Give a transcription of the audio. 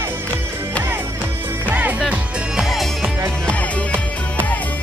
Куда ж?